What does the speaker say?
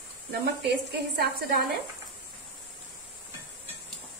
नमक टेस्ट के हिसाब से डालें।